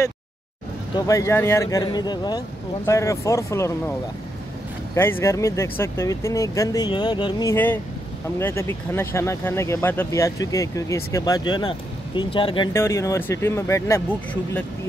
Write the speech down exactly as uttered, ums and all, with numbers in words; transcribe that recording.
तो भाई जान यार गर्मी देखो है, ऊपर फोर फ्लोर में होगा। गाइस गर्मी देख सकते हो, इतनी गंदी जो है गर्मी है। हम गए थे अभी खाना शाना खाने के बाद अभी आ चुके हैं, क्योंकि इसके बाद जो है ना तीन चार घंटे और यूनिवर्सिटी में बैठना है, भूख शूख लगती है।